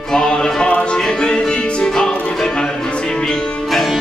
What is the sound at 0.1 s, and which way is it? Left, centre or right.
Music, centre.